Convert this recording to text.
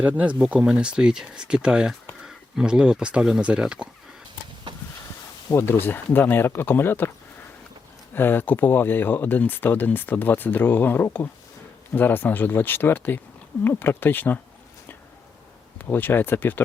Зарядне з боку у мене стоїть з Китаю. Можливо, поставлю на зарядку. От, друзі, даний акумулятор. Купував я його 11.11.22 року. Зараз у нас вже 24-й. Ну, практично, виходить, півтора.